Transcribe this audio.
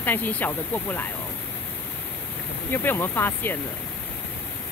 担心小的过不来哦，又被我们发现了。